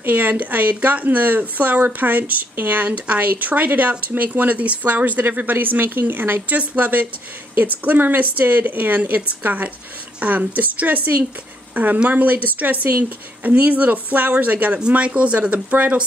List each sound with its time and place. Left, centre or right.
0.0 s speech: right
6.5 s speech: right